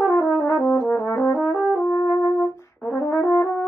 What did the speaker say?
(no speech)